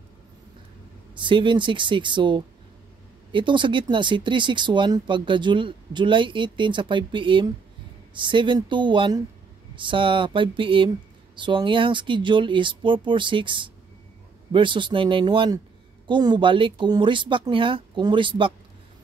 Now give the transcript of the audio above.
766. So itong sa gitna si 361 pagka July 18 sa 5 PM, 721 sa 5 PM. So ang iyang schedule is 446 versus 991. Kung mubalik, kung mo back niya, kung mo back.